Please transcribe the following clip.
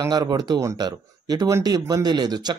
కంగారు పడుతూ ఉంటారు. ఎటువంటి ఇబ్బంది లేదు.